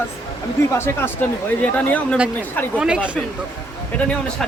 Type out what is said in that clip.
আমি দুই পাশে কাজটা নিব, এই যে এটা নিয়ে আপনার শাড়ি করতে পারবেন। অনেক সুন্দর। এটা নিয়ে আপনি শাড়ি।